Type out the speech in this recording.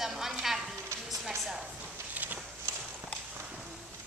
Them unhappy, lose myself.